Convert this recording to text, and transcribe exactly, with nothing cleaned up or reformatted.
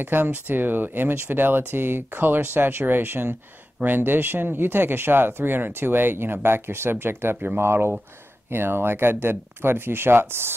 It comes to image fidelity, color saturation, rendition. You take a shot at three hundred two eight, you know, back your subject up, your model. You know, like I did quite a few shots.